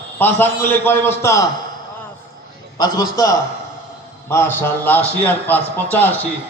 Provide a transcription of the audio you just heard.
5 আঙ্গুলে কয় বস্তা? 5 বস্তা। মাশাআল্লাহ, 80 আর 5 85।